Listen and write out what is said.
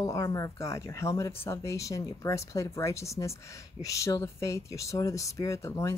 Armor of God, your helmet of salvation, your breastplate of righteousness, your shield of faith, your sword of the Spirit, the loins.